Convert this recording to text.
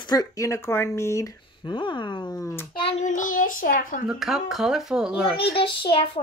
Fruit unicorn mead. And you need a share for Look how colorful it looks. You need a share for.